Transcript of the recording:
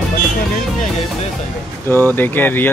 तो देखिए रियल।